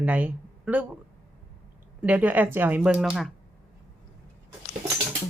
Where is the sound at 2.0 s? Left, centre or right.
Centre.